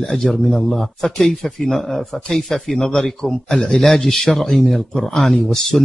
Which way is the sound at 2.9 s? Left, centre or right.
Centre.